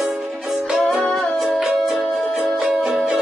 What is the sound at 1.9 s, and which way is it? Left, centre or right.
Music, right.